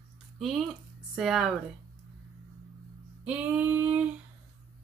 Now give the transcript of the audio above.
Y se abre. Y...